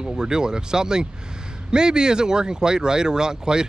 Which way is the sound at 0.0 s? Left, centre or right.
Right.